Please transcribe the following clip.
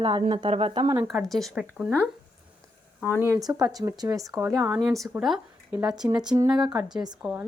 ఆడిన తర్వాత మనం కట్ చేసి పెట్టుకున్న ఆనియన్స్, పచ్చిమిర్చి వేసుకోవాలి. ఆనియన్స్ కూడా ఇలా చిన్న చిన్నగా కట్ చేసుకోవాలి.